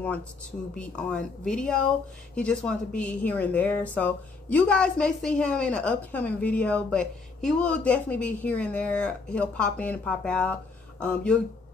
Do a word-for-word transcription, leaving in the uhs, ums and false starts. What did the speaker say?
Wants to be on video. He just wants to be here and there. So you guys may see him in an upcoming video, but he will definitely be here and there. He'll pop in and pop out. Um, you'll